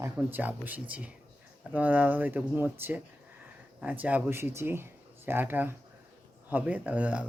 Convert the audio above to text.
এখন চা বসিয়েছি, আর তোমার দাদা হয়তো ঘুমোচ্ছে। আর চা বসিয়েছি, চাটা হবে, তারপরে দাদা।